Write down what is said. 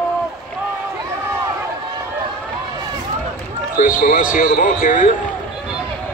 Chris Malesio, the ball carrier.